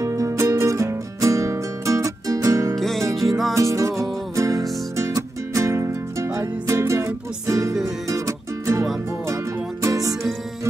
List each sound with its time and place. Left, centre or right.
0.0 s music: right
2.8 s music: centre
3.5 s music: right